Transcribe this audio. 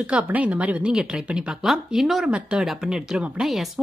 இருக்கு அப்படின்னா இந்த மாதிரி வந்து நீங்கள் ட்ரை பண்ணி பார்க்கலாம். இன்னொரு மெத்தட் அப்படின்னு எடுத்துட்டோம் அப்படின்னா.